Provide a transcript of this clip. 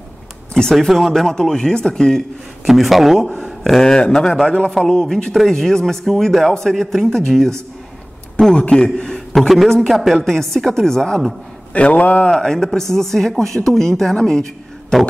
Isso aí foi uma dermatologista que me falou. Na verdade, ela falou 23 dias, mas que o ideal seria 30 dias. Por quê? Porque mesmo que a pele tenha cicatrizado, ela ainda precisa se reconstituir internamente. Tá?